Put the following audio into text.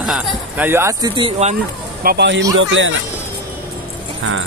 Now you ask Titi want Papa him go play or not?